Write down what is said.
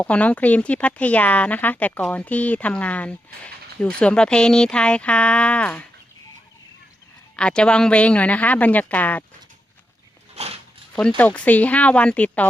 ของน้องครีมที่พัทยานะคะ แต่ก่อนที่ทำงาน อยู่สวนประเพณีไทยค่ะ อาจจะวังเวงหน่อยนะคะ บรรยากาศ ฝนตก4-5 วันติดต่อ